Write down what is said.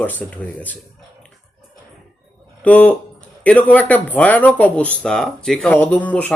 হয়ে গেছে। তো এরকম একটা ভয়ানক অবস্থা, যেখানে অদম্য।